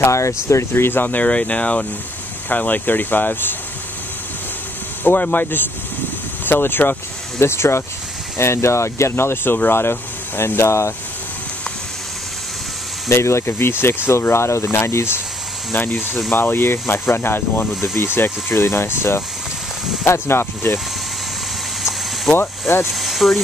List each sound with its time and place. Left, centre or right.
0.0 s speech: left
0.5 s speech: left
0.8 s speech: left
1.1 s speech: left
5.0 s speech: left
7.3 s speech: left
13.1 s speech: left
14.1 s speech: left
15.7 s speech: left
22.4 s speech: left
22.8 s speech: centre